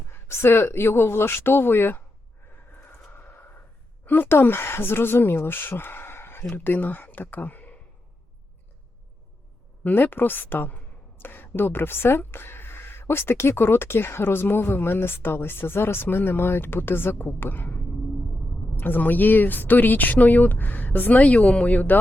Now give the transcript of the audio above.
Все його влаштовує. Ну, там зрозуміло, що людина така непроста. Добре, все. Ось такі короткі розмови в мене сталися. Зараз в мене мають бути закупи з моєю сторічною знайомою. Да?